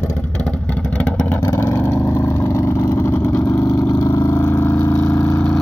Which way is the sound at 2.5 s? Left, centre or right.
Left.